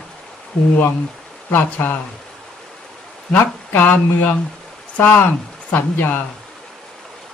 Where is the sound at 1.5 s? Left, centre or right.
Left.